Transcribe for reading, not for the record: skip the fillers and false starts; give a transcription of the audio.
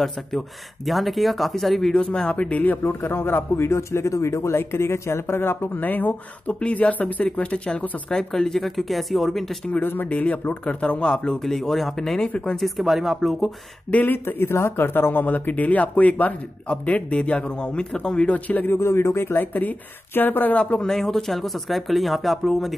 कर सकते हो। ध्यान रखिएगा, काफी सारी वीडियोस मैं यहाँ पे डेली अपलोड कर रहा हूँ। अगर आपको वीडियो अच्छी लगे तो वीडियो को लाइक करिएगा। चैनल पर अगर आप लोग नए हो तो प्लीज यार सभी से रिक्वेस्ट है चैनल को सब्सक्राइब कर लीजिएगा, क्योंकि ऐसी और भी इंटरेस्टिंग वीडियोस मैं डेली अपलोड करता रहूंगा आप लोगों के लिए। और यहाँ पे नई नई फ्रिक्वेंसीज के बारे में आप लोगों को डेली इतलाह करता रहूंगा, मतलब कि डेली आपको एक बार अपडेट दे दिया करूंगा। उम्मीद करता हूँ वीडियो अच्छी लग रही होगी तो वीडियो को एक लाइक करिए। चैनल पर अगर आप लोग नए हो तो चैनल को सब्सक्राइब कर लीजिए। यहाँ पे आप लोगों को मैं